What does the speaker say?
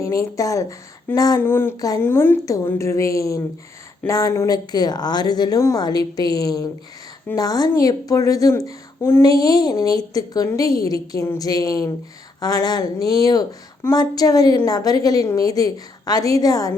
நினைத்தால் நான் உன் கண்முன் தோன்றுவேன். நான் உனக்கு ஆறுதலும் அளிப்பேன். நான் எப்பொழுதும் உன்னையே நினைத்து கொண்டு இருக்கின்றேன். ஆனால் நீயோ மற்றவர் நபர்களின் மீது அதீத.